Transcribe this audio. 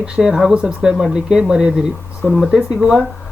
Share ಹಾಗೂ subscribe ಮಾಡಲಿಕ್ಕೆ ಮರೆಯದಿರಿ. ಸೊ ಮತ್ತೆ ಸಿಗುವ.